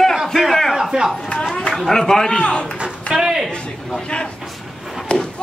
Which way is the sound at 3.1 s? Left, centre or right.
Centre.